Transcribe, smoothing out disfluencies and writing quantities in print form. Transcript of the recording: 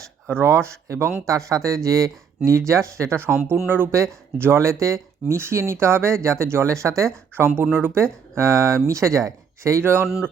রস এবং তার সাথে যে নির্যাস সেটা সম্পূর্ণরূপে জলেতে মিশিয়ে নিতে হবে, যাতে জলের সাথে সম্পূর্ণরূপে মিশে যায়। সেই।